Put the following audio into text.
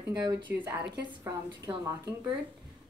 I think I would choose Atticus from To Kill a Mockingbird.